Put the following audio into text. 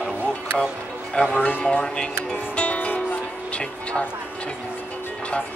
I woke up every morning, tick tock, tick tock.